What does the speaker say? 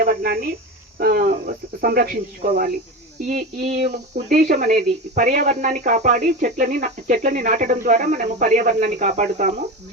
పర్యావరణాన్ని సంరక్షించుకోవాలి. ఈ ఉద్దేశం అనేది పర్యావరణాన్ని కాపాడి చెట్లని నాటడం ద్వారా మనము పర్యావరణాన్ని కాపాడుతాము.